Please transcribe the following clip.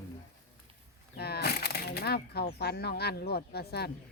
ก็ให้มาเข้าฝันน้องอันโลดว่าซั่น